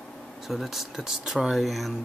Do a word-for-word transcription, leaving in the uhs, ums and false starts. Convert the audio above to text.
So let's let's try and